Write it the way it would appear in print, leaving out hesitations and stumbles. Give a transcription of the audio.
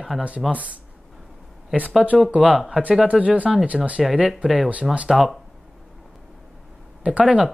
話します。エスパチョークは8月13日の試合でプレーをしました。で、彼が